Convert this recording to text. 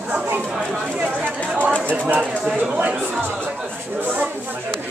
That's not the same.